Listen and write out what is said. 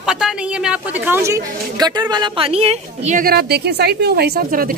पता नहीं है। मैं आपको दिखाऊं जी, गटर वाला पानी है ये। अगर आप देखें, साइड में हो भाई साहब, जरा।